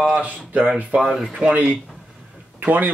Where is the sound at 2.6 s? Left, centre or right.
Right.